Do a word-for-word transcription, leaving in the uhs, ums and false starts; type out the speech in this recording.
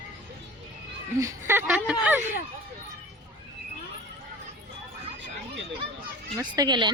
मस्त केलंय.